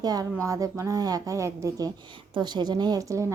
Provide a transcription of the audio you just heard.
আর মহাদেব মনে হয় একাই একদিকে। তো সেই জন্যই অ্যাকচুয়ালি।